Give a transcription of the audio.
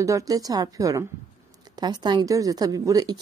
4 ile çarpıyorum. Tersten gidiyoruz ya, tabi burada 2.